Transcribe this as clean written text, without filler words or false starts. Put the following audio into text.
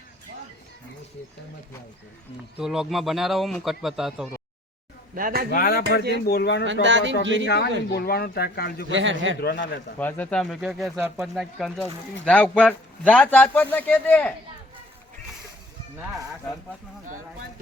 તો લોગમાં બન્યા રહો, હું કટ બતાવતો રહું. વારા ફરતી બોલવાનું ટોપિક આવે ને બોલવાનું ટાક કાલજો, પછી ધ્રો ના લેતા. પછી તમે કહો કે સરપંચ ના કંચો જા ઉપર જા, સરપંચ ને કે દે. ના, આ સરપંચ.